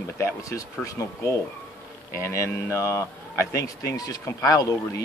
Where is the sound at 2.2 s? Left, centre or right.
Left.